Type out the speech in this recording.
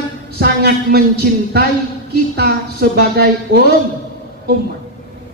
Sangat mencintai kita sebagai umat.